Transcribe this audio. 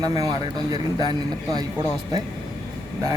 మేము అడగడం జరిగింది. దాని నిమిత్తం అవి కూడా వస్తాయి.